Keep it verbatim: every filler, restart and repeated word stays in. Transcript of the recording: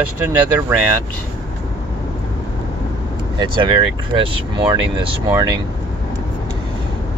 Just another rant. It's a very crisp morning this morning.